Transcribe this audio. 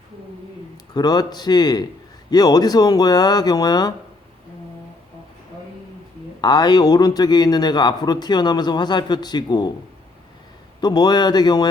조일. 그렇지. 얘 어디서 온 거야, 경호야? I 뒤에. I 오른쪽에 있는 애가 앞으로 튀어나오면서 화살표 치고 또 뭐 해야 돼, 경호야?